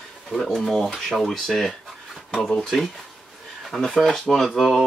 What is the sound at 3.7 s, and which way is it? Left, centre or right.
Speech, centre.